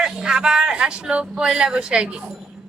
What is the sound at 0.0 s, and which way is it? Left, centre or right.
A woman's voice, centre.